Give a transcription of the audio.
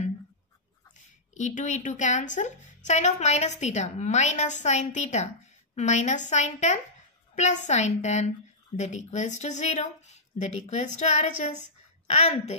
E2 E2 cancel. Sine of minus theta minus sine theta minus sine 10 plus sine 10, that equals to 0, that equals to RHS. అంతే.